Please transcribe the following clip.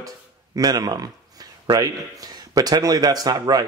minimum, right? But technically that's not right.